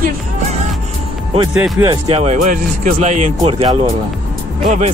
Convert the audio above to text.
Uite-i pe ăștia, băi, băi, zici că-s la ei în curtea lor, bă. Bă, vezi.